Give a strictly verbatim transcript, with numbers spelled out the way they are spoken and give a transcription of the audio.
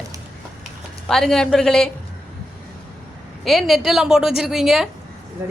பாருங்க நண்பர்களே, ஏன் நெட்டெல்லாம் போட்டு வச்சிருக்கீங்க?